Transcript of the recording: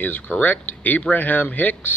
Is correct. Abraham Hicks.